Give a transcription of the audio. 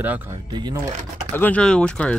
That car, dude. You know what? I'm gonna show you which car is.